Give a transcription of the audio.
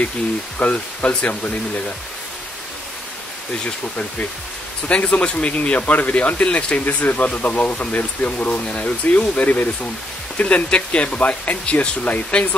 कि कल से हमको नहीं मिलेगा। It's just hope and pray. So thank you so much for making me a part of it. Until next time, this is your brother, the vlogger from the hills, Priyam Gurung, and I will see you very, very soon. Till then, take care, bye bye, and cheers to life. Thank you so